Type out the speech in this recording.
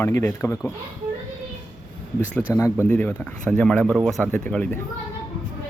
ಒಣಗಿದೆ, ಎತ್ಕೋಬೇಕು. ಬಿಸಿಲು ಚೆನ್ನಾಗಿ ಬಂದಿದೆ ಇವತ್ತು. ಸಂಜೆ ಮಳೆ ಬರುವ ಸಾಧ್ಯತೆಗಳಿದೆ.